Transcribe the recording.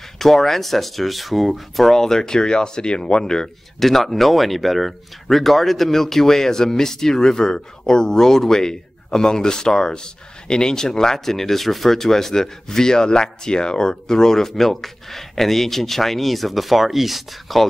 To our ancestors who, for all their curiosity and wonder, did not know any better, regarded the Milky Way as a misty river or roadway among the stars. In ancient Latin, it is referred to as the Via Lactea, or the Road of Milk, and the ancient Chinese of the Far East called